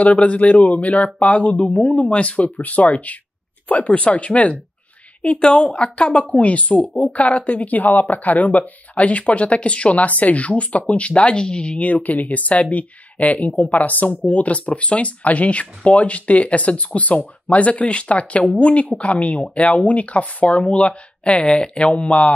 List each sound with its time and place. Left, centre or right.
0.0 s speech: left